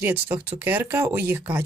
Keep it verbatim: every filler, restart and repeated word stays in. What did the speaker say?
Средствах Цукерка, о их качестве.